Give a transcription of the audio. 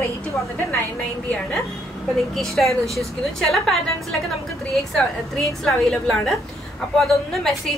Rate വന്നിട്ട് 990 ആണ്. അപ്പോൾ നിങ്ങൾക്ക് ഇഷ്ടമായെന്ന് വിശ്വസിക്കുന്നു. ചില പാറ്റേൺസിലൊക്കെ നമുക്ക് 3XL available ആണ്. അപ്പോൾ അതൊന്ന് മെസ്സേജ്.